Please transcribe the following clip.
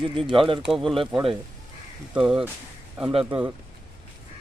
যদি ঝড়ের কবলে পড়ে তো আমরা তো।